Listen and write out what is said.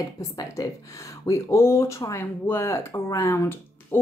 Perspective. We all try and work around.